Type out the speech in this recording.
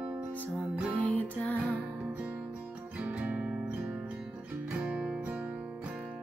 So I'm laying it down.